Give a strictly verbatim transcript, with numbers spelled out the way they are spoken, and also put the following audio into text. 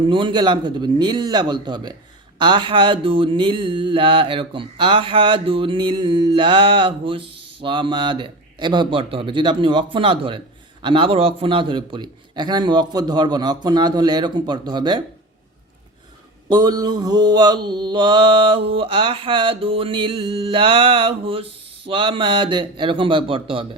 নুনকে লামকে হবে, নীল্লা বলতে হবে। আহাদু নীল্লা, এরকম আহাদু নীল্লাহুস সামাদ, এভাবে পড়তে হবে যদি আপনি ওয়াকফ না ধরেন। আমি আবার ওয়াকফ না ধরে পড়ি, এখানে আমি ওয়াকফ ধরবো না। ওয়াকফ না ধরলে এরকম পড়তে হবে, কুল হুয়াল্লাহু আহাদুনিল্লাহুস সামাদ, এরকমভাবে পড়তে হবে।